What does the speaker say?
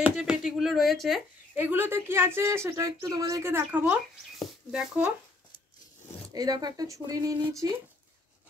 এই যে পেটিগুলো রয়েছে এগুলোতে কি আছে সেটা একটু তোমাদেরকে দেখাবো। দেখো, এই দেখো একটা ছুরি নিয়ে নিয়েছি।